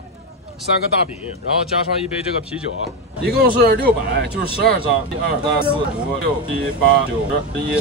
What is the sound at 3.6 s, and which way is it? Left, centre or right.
Speech, right.